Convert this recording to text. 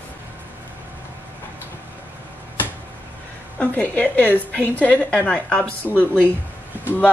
Okay, it is painted and I absolutely love